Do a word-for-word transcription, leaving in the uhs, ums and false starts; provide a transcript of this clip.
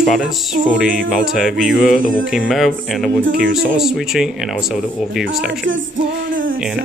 Buttons for the multi-viewer, the working mode, and the one key source switching, and also the audio selection. And